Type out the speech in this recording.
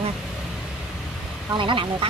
Con này nó nặng 18.